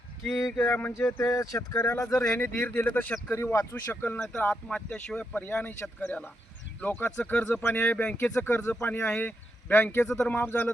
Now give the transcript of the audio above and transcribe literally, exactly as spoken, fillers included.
की ग- म्हणजे ते शेतकऱ्याला जर ह्याने धीर दिलं तर शेतकरी वाचू शकल, नाही तर आत्महत्याशिवाय पर्याय नाही शेतकऱ्याला. लोकांचं कर्ज पाणी आहे, बँकेचं कर्ज पाणी आहे, बँकेचं तर माफ झालं.